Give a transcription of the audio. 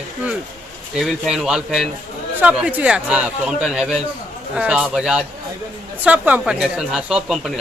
Table fan, wall fan. সব কিছুই আছে। হ্যাঁ, ক্রম্পটন, হ্যাভেলস, উষা, বাজাজ। সব কোম্পানি। ইন্ডাকশন, হ্যাঁ, সব কোম্পানির।